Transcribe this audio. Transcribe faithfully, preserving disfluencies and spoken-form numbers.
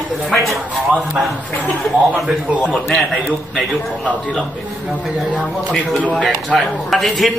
ไม่ใช่อ๋อทำไม อ๋อมันเป็นกลัวหมดแน่ในยุคในยุคของเราที่เราเป็น เราพยายามว่า นี่คือลุงแดงใช่ปฏิทิน